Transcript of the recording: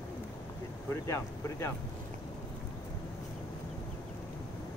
Put it down. Put it down.